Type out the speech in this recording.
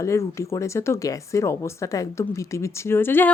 রুটি করেছে, তো গ্যাসের অবস্থাটা একদম বিতিবিচ্ছিরি হয়েছে। যাই।